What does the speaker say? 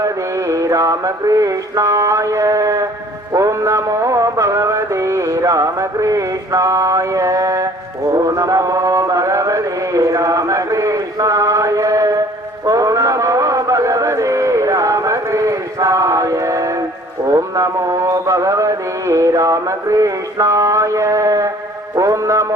ராமகிருஷ்ணாய. ஓம் நமோ பகவதே ராமகிருஷ்ணாய. ஓம் நமோ பகவதே ராமகிருஷ்ணாய. ஓம் நமோ பகவதே ராமகிருஷ்ணாய. ஓம் நமோ பகவதே ராமகிருஷ்ணாய. ஓம் நமோ.